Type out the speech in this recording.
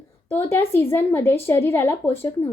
तो त्या सीझनमध्ये शरीराला पोषक नव्हता.